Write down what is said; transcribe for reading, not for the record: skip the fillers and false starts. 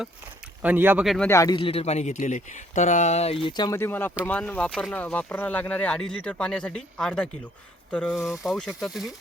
आणि या बकेटमध्ये 2.5 लिटर पाणी घेतलेलं आहे. तर याच्यामध्ये मला प्रमाण वापरणं लागणार आहे 2.5 लिटर पाण्यासाठी अर्धा किलो. तर पाहू शकता तुम्ही.